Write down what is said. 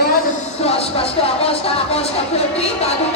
Cross pass to Acosta, Acosta for 3, bago.